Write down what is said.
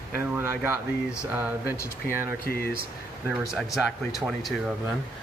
And when I got these vintage piano keys, there was exactly 22 of them.